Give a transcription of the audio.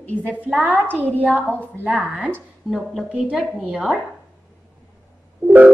Is a flat area of land located near.